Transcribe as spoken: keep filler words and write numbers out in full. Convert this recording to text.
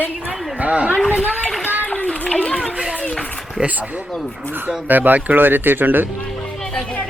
Yes, ബാക്കിയുള്ളവരെത്തിയിട്ടുണ്ട്.